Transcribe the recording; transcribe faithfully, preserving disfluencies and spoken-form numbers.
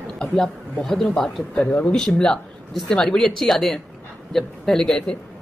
अभी आप बहुत दिनों बाद ट्रिप कर रहे हो और वो भी शिमला, जिससे हमारी बड़ी अच्छी यादें हैं जब पहले गए थे।